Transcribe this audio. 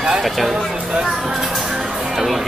Kacang hijau.